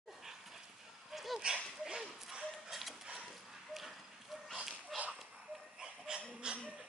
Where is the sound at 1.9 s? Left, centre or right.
Centre.